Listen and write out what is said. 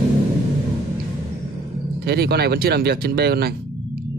Thế thì con này vẫn chưa làm việc trên B con này.